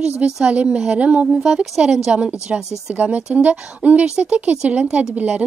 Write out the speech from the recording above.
Üzvü Salim Məhərrəmov müvafiq sərəncamın icrası istiqamətində universitetdə keçirilən tədbirlərin.